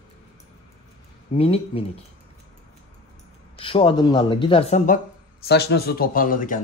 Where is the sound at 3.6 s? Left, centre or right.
Centre.